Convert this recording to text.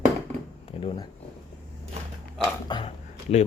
เดี๋ยวดูนะ ลืม